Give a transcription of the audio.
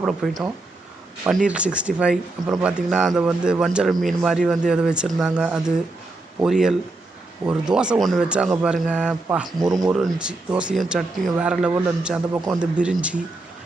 போயிட்டோம். பன்னீர் 65, அப்புறம் பார்த்திங்கன்னா அந்த வந்து வஞ்சர மீன் மாதிரி வந்து எதோ வச்சுருந்தாங்க, அது பொரியல். ஒரு தோசை ஒன்று வச்சாங்க பாருங்கள், அப்பா மொறு மொறுன்னு இருந்துச்சு. தோசையும் சட்னியும் வேறு லெவலில் இருந்துச்சு. அந்த பக்கம் வந்து பிரிஞ்சி.